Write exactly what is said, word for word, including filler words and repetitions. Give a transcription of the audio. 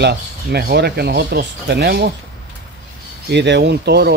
Las mejores que nosotros tenemos y de un toro.